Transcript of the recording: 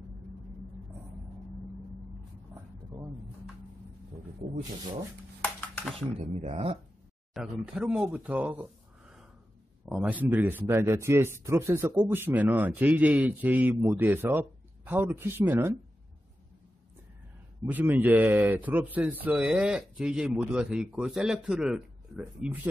아, 뜨거웠네. 이렇게 꼽으셔서 쓰시면 됩니다. 자, 그럼 테르모부터 말씀드리겠습니다. 이제 뒤에 drop sensor 꼽으시면은 JJJ 모드에서 파워를 키시면은 보시면 이제 drop sensor에 JJ 모드가 되어 있고 select를 infusion.